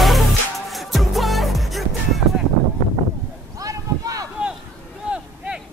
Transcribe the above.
Do what you